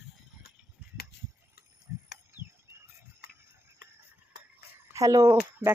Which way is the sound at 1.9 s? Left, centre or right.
Right.